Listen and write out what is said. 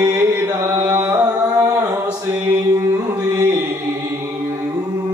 Đã sinh.